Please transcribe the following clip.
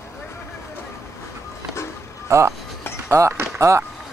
Ah, ah, ah.